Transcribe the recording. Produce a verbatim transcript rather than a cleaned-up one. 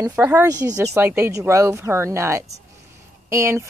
And for her, she's just like, they drove her nuts. And